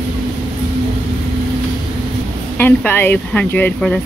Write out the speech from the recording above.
And 500 for the